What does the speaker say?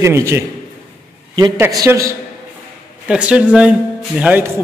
के नीचे ये टेक्सचर डिज़ाइन निहायत।